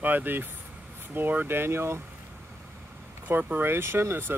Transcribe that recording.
By the Fluor Daniel Corporation. It's a